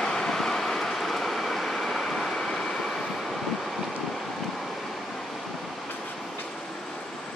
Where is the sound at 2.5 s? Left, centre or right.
Centre.